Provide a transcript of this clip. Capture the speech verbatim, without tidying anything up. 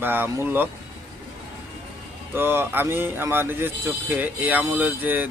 বা মূল্য। তো আমি আমার নিজের চোখে এই আমলের যে।